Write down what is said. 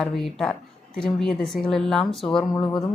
பார்வையிட்டார். திரும்பிய திசைகளெல்லாம் சுவர் முழுவதும்.